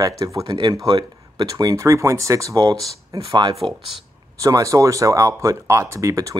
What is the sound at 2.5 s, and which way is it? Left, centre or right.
Speech, right.